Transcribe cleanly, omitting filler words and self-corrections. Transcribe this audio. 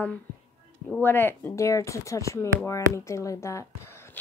You wouldn't dare to touch me or anything like that.